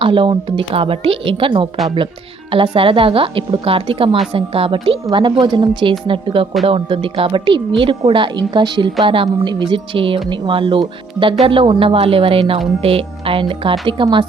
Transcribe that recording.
అలో ఉంటుంది కాబట్టి ఇంకా నో ప్రాబ్లం. అలా సరదాగా ఇప్పుడు కార్తీక మాసం కాబట్టి వనభోజనం చేసినట్టుగా కూడా ఉంటుంది కాబట్టి మీరు కూడా ఇంకా శిల్పారామంని విజిట్ చేయని వాళ్ళు, దగ్గరలో ఉన్న వాళ్ళు ఎవరైనా ఉంటే అండ్ కార్తీక మాసం.